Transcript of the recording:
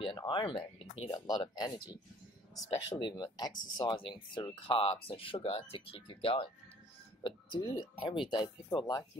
Be an Ironman, you need a lot of energy, especially when exercising through carbs and sugar to keep you going. But do everyday people like you?